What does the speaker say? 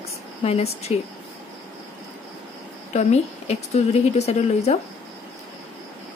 Minus 3। তো আমি এক্সটো যদি সেইটো চাইডত লৈ যাওঁ।